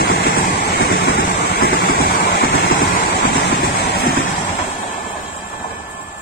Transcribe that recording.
(no speech)